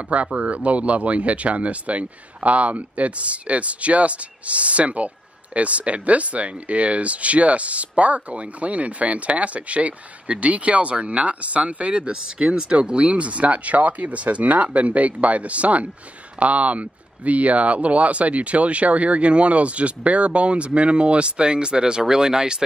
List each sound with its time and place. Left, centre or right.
0.1 s speech: right